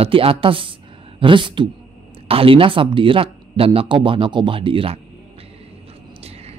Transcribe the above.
Berarti atas restu ahli nasab di Irak dan nakobah-nakobah di Irak.